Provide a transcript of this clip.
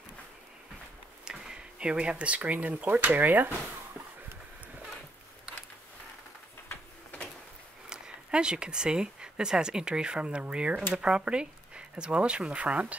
Here we have the screened-in porch area. As you can see, this has entry from the rear of the property as well as from the front.